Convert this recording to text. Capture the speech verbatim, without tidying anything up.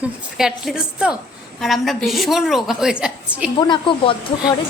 Fatless তো, আর আমরা ভীষণ রোগা হয়ে যাচ্ছি। বোনাকো বদ্ধ ঘরে।